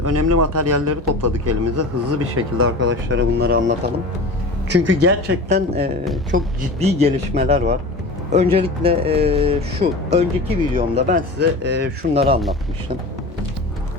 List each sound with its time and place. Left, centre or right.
0.0 s a man's voice: right
5.5 s a man's voice: right
11.3 s speech: right
12.1 s a man's voice: centre